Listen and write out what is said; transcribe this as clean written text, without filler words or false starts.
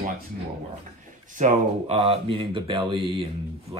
Want some more work. So, meaning the belly and